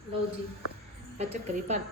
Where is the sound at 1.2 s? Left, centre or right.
Right.